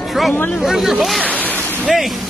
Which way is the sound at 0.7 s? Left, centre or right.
Centre.